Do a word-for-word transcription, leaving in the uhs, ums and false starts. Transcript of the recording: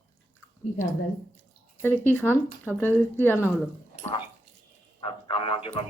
কি খান তাহলে? তাহলে কী খান? আপনাদের কী রান্না হলো? আমার জন্য।